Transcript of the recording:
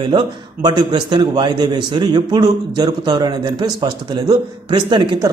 But ప్రస్తుతానికి వాయిదా వేశారు. ఎప్పుడు జరుపుతారు అనే దానిపై స్పష్టత లేదు. ప్రస్తుతానికి.